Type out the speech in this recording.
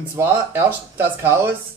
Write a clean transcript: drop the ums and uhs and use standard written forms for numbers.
Und zwar herrscht das Chaos.